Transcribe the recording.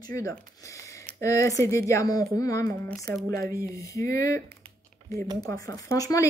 C'est des diamants ronds, hein, bon, ça vous l'avez vu. Mais bon, quoi, enfin, franchement, les